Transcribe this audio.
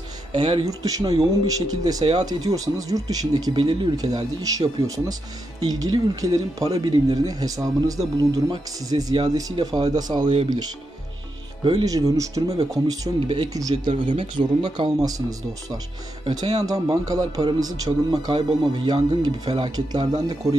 Eğer yurt dışına yoğun bir şekilde seyahat ediyorsanız, yurt dışındaki belirli ülkelerde iş yapıyorsanız ilgili ülkelerin para birimlerini hesabınızda bulundurmak size ziyadesiyle fayda sağlayabilir. Böylece dönüştürme ve komisyon gibi ek ücretler ödemek zorunda kalmazsınız dostlar. Öte yandan bankalar paranızı çalınma, kaybolma ve yangın gibi felaketlerden de koruyabilir.